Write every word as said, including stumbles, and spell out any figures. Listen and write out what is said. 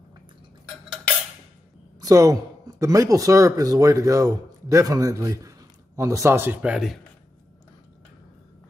So the maple syrup is the way to go, definitely, on the sausage patty.